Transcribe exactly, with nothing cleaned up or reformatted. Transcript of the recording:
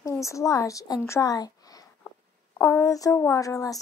Means large and dry, or the waterless.